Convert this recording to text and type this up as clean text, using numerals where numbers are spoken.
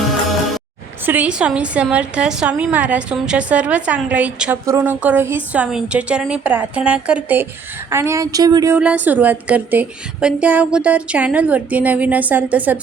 श्री स्वामी समर्थ. स्वामी महाराज तुमच्या सर्व चांगल्या इच्छा पूर्ण करो ही स्वामींच्या चरणी प्रार्थना करते आणि आजच्या व्हिडिओला सुरुवात करते. पण त्या अगोदर चॅनलवरती नवीन असाल तर.